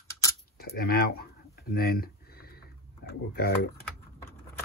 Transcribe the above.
Take them out, and then that will go.